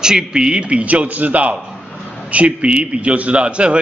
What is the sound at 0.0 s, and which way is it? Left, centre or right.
A man's voice, centre.